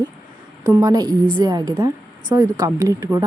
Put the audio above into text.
ತುಂಬಾ ಈಸಿ ಆಗಿದೆ. ಸೊ ಇದು ಕಂಪ್ಲೀಟ್ ಕೂಡ.